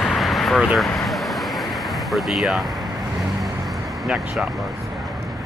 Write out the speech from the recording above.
Further for the next shot loads.